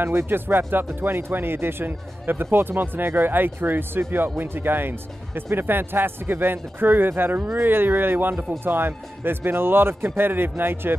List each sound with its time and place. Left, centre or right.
0.0 s speech: right